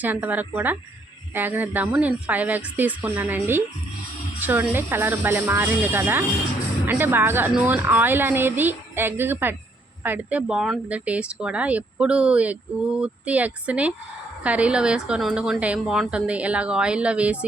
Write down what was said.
వచ్చేంతవరకు కూడా వేగనిద్దాము. నేను 5 ఎగ్స్ తీసుకున్నానండి. చూడండి, కలర్ భలే మారింది కదా. అంటే బాగా నూనె ఆయిల్ అనేది ఎగ్కి పడితే బాగుంటుంది టేస్ట్ కూడా. ఎప్పుడు ఉత్తి ఎగ్స్ని కర్రీలో వేసుకొని వండుకుంటే ఏం బాగుంటుంది. ఇలాగ ఆయిల్లో వేసి.